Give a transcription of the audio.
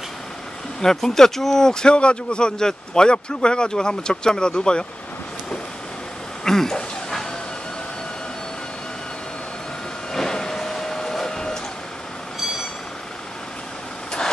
네, 붐대 쭉 세워가지고서 이제 와이어 풀고 해가지고 한번 적재함에다 넣어봐요.